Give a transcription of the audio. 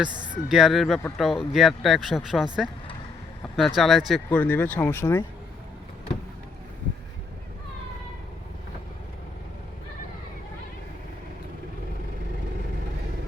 গিয়ারের ব্যাপারটাও, গিয়ারটা 100 100 আছে, আপনারা চালায় চেক করে নেবেন, সমস্যা নেই।